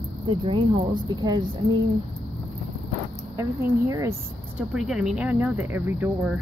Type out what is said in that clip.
The drain holes, because, I mean, everything here is still pretty good. I mean, I know that every door